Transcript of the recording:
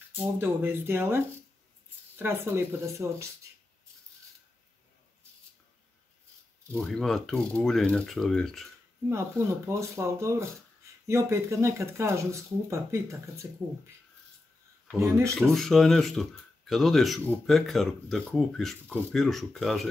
Ovdje ove zdjele. Treba sve lijepo da se očisti. Ima tu guljenja, čovječe. Ima puno posla, ali dobro. I opet kad nekad kažu skupa pita kad se kupi. Pa, slušaj nešto, kad odeš u pekaru da kupiš kompirušu, kaže,